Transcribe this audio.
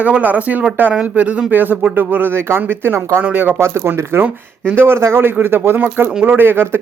தகவல் அரசியல் வட்டாரங்கள் பெரிதும் பேசப்பட்டு வருவதை காண்பித்து நாம் காணொலியாக பார்த்து கொண்டிருக்கிறோம். இந்த ஒரு தகவலை குறித்த பொதுமக்கள் உங்களுடைய கருத்து.